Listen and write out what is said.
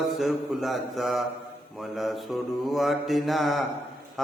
फुलाचा मला सोडू वाटेना.